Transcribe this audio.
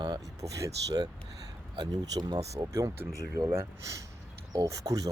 i powietrze, a nie uczą nas o piątym żywiole, o wkurwionym.